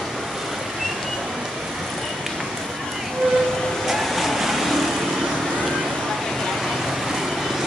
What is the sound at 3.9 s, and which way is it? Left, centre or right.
Vehicle, centre.